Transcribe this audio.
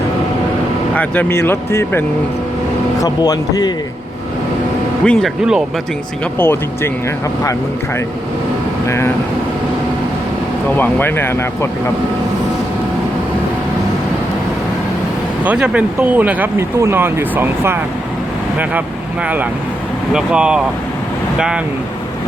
อาจจะมีรถที่เป็น ขบวนที่ วิ่งจากยุโรปมาถึงสิงคโปร์จริง ๆ นะครับ ผ่านเมืองไทย นะฮะ ก็หวังไว้ในอนาคตครับ เขาจะเป็นตู้นะครับ มีตู้นอนอยู่สองฝาก นะครับ หน้าหลัง แล้วก็ ด้าน